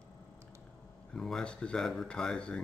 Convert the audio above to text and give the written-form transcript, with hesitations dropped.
And West is advertising.